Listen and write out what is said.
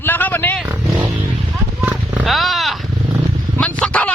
แล้วครับวันนี้ มันสักเท่าไหร่